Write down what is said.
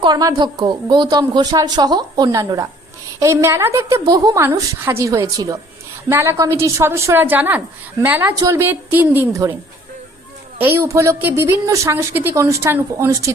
কর্মাধ্যক্ষ গৌতম ঘোষাল সহ অন্যান্যরা। এই মেলা দেখতে বহু মানুষ হাজির হয়েছিল। মেলা কমিটির সদস্যরা জানান, মেলা চলবে 3 দিন ধরে। এই উপলক্ষে বিভিন্ন সাংস্কৃতিক অনুষ্ঠান অনুষ্ঠিত।